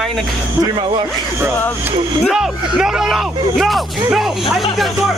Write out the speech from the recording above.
Do my luck. Bro. No! No, no, no! No! No! I think that door!